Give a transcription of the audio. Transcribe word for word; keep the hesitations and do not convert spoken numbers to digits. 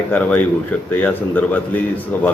कारवाई होऊ शकते या संदर्भातली सभा.